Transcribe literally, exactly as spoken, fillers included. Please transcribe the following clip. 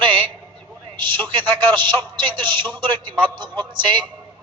সুখে থাকার সবচেয়ে সুন্দর একটি মাধ্যম হচ্ছে।